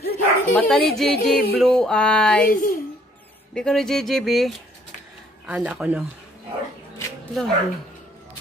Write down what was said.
Ang mata ni JJ, blue eyes. Bi ko no JJ, bi. Anak ko no. Love.